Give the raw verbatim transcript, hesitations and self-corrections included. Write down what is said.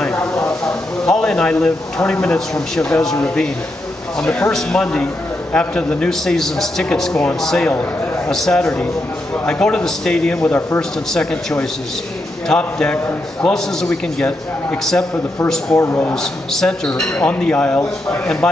Holly and I live twenty minutes from Chavez Ravine. On the first Monday after the new season's tickets go on sale, a Saturday, I go to the stadium with our first and second choices, top deck, close as we can get, except for the first four rows, center, on the aisle, and by